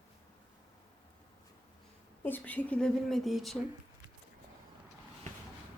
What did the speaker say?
Hiçbir şekilde bilmediği için.